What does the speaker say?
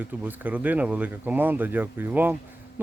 Ютубовська родина, велика команда. Дякую вам.